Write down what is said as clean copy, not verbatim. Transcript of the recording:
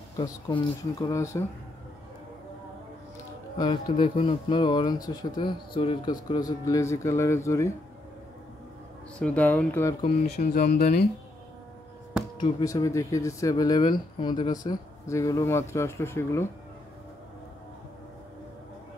কাজ কম্বিনেশন করা আছে। আর একটা দেখুন আপনার অরেঞ্জের সাথে জরির কাজ করা আছে, গ্লেজি কালারের জরি। সো দারুণ colour combination Jamdani. Two piece আমি দেখিয়ে দিচ্ছি অ্যাভেলেবেল আমাদের কাছে, যেগুলো মাত্র আসলো সেগুলো।